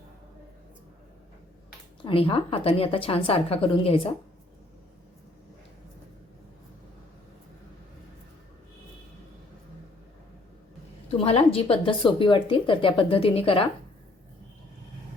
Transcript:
आणि हा हाताने आता छान सारखा करून घ्यायचा. तुम्हाला जी पद्धत सोपी वाटते तर त्या पद्धतीने करा.